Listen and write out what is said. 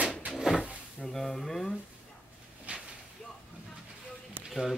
그 다음에 자,